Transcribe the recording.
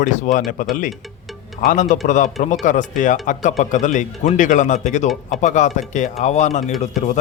ಓಡಿಸುವ ನೆಪದಲ್ಲಿ ಆನಂದಪುರದ ಪ್ರಮುಖ ರಸ್ತೆಯ ಅಕ್ಕಪಕ್ಕದಲ್ಲಿ ಗುಂಡಿಗಳನ್ನು ತೆಗೆದು ಅಪಘಾತಕ್ಕೆ ಆಹ್ವಾನ ನೀಡುತ್ತಿರುವುದನ್ನು.